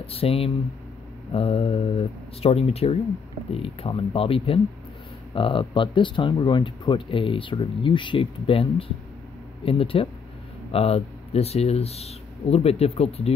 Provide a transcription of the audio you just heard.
Same starting material, the common bobby pin, but this time we're going to put a sort of U-shaped bend in the tip. This is a little bit difficult to do.